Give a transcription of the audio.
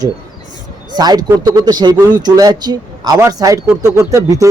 Side করতে করতে সেই পর্যন্ত চলে যাচ্ছি, আবার সাইড করতে করতে ভিতর।